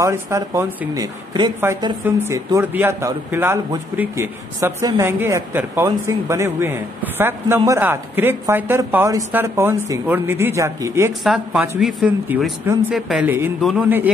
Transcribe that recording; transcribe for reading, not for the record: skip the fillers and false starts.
Power star Pawan Singh ने crack fighter film से तोड़ दिया था और फिलहाल भोजपुरी के सबसे महंगे एक्टर पवन सिंह बने हुए हैं। Fact number 8, crack fighter power star Pawan Singh और निधि झा की एक साथ पांचवी फिल्म थी और इस फिल्म से पहले इन दोनों ने एक